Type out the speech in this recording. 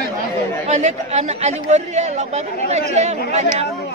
Aliwor elogakini ngache ngakan.